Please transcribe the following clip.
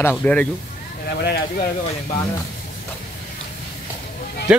Đâu đưa đây chú. Đây là chú ơi, cái vàng ba đó. Trước.